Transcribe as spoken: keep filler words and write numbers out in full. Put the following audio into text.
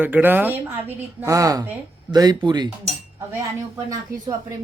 રગડા. Same આવી રીતના હા આપે. દહીં પૂરી. હમ. હવે આની ઉપર નાખીશું આપણે.